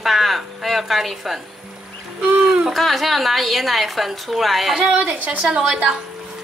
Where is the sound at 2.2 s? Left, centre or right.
Right.